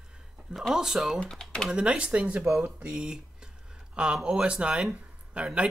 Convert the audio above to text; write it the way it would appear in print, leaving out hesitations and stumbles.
And also, one of the nice things about the OS 9 or